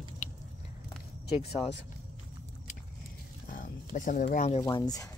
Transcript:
Jigsaws. But some of the rounder ones.